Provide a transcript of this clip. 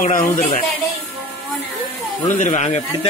விழுந்துருவேன், விழுந்துருவேன். அங்க.